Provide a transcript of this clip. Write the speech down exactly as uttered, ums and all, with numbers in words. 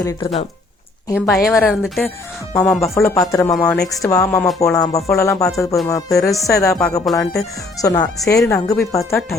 சொல்லிட்டு இருந்தான். என் பையன் வேற இருந்துட்டு, மாமா பஃபலோ பார்த்துட மாமா, நெக்ஸ்ட் வா மாமா போகலாம், பஃபலோலாம் பார்த்தது போதுமா, பெருசாக ஏதாவது பார்க்க போகலான்ட்டு சொன்னான். சரி, நான் அங்கே போய் பார்த்தா.